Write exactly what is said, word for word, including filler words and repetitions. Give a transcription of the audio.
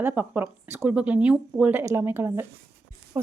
தான் பார்க்க போகிறோம். ஸ்கூல் புக்கில் நியூ, ஓல்டு எல்லாமே கலந்து.